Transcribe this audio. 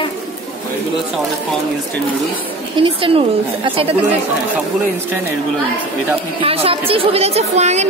এগুলো হচ্ছে আমাদের Fuwang instant noodles. Instant noodles. আচ্ছা, এটা সবগুলো ইনস্ট্যান্ট, এগুলো এটা আপনি আর সবচেয়ে সুবিধা হচ্ছে ফুয়াং এর।